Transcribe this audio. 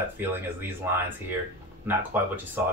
That feeling as these lines here, not quite what you saw.